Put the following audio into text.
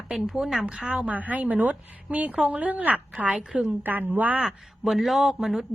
เป็นผู้นำข้าวมาให้มนุษย์ มีโครงเรื่องหลักคล้ายคลึงกันว่า บนโลกมนุษย์